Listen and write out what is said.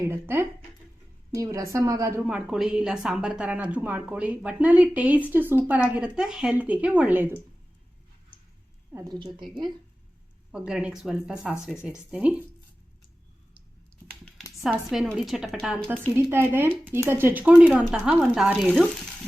ಇಡುತ್ತೆ. ನೀವು ರಸಮಾಗಾದರೂ ಮಾಡ್ಕೊಳ್ಳಿ, ಇಲ್ಲ ಸಾಂಬಾರು ಥರನಾದರೂ ಮಾಡ್ಕೊಳ್ಳಿ. ಒಟ್ಟಿನಲ್ಲಿ ಟೇಸ್ಟ್ ಸೂಪರ್ ಆಗಿರುತ್ತೆ, ಹೆಲ್ತಿಗೆ ಒಳ್ಳೆಯದು. ಅದ್ರ ಜೊತೆಗೆ ಒಗ್ಗರಣೆಗೆ ಸ್ವಲ್ಪ ಸಾಸಿವೆ ಸೇರಿಸ್ತೀನಿ. ಸಾಸಿವೆ ನೋಡಿ ಚಟಪಟ ಅಂತ ಸಿಡಿತಾ ಇದೆ. ಈಗ ಜಜ್ಕೊಂಡಿರುವಂತಹ ಒಂದು 6-7.